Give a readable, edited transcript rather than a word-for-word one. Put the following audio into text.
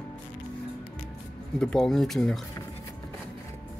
Дополнительных.